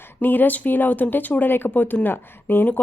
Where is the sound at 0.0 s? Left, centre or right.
Left.